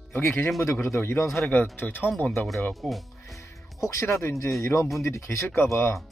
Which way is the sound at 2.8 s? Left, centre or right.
Centre.